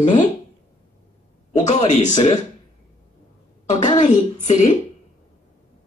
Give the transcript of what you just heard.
おかわりする？おかわりする？